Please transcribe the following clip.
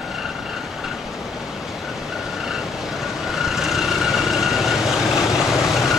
(no speech)